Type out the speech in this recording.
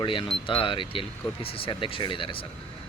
ಅನ್ನುವಂಥ ರೀತಿಯಲ್ಲಿ KPCC ಅಧ್ಯಕ್ಷ ಹೇಳಿದ್ದಾರೆ ಸರ್.